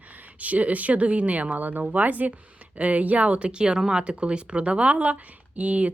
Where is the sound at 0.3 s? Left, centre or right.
Right.